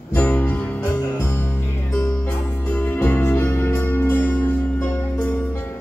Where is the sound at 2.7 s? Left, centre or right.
Left.